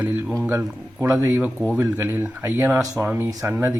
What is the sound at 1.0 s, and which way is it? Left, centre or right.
Speech, right.